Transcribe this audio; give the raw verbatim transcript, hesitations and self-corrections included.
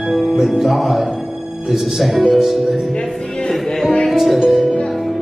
But God is the same yesterday, Yes, he is. Today.